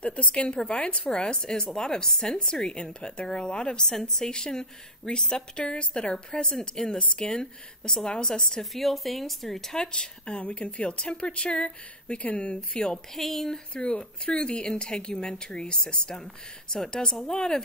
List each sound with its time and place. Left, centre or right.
0.0 s a woman's voice: left
1.1 s a woman's voice: left
8.7 s speech: centre
9.8 s a woman's voice: left
10.4 s a woman's voice: left
12.7 s a woman's voice: left
13.1 s speech: centre
13.7 s a woman's voice: left
16.7 s a woman's voice: left